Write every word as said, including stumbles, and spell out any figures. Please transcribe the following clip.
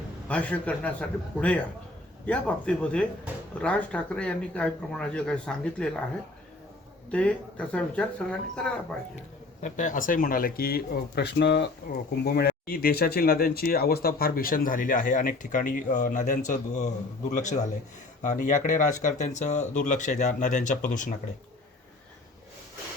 भाष्य करण्यासाठी पुढे या. या बाबतीमध्ये राज ठाकरे यांनी काही प्रमाणात जे काही सांगितलेलं आहे ते त्याचा विचार सगळ्यांनी करायला पाहिजे. तर ते असंही म्हणाले की अ, प्रश्न अ, कुंभमेळ्या की देशातील नद्यांची अवस्था फार भीषण झालेली आहे. अनेक ठिकाणी अ, नद्यांचं दु- दुर्लक्ष झालं आहे आणि याकडे राजकर्त्यांचं दुर्लक्ष आहे त्या नद्यांच्या प्रदूषणाकडे.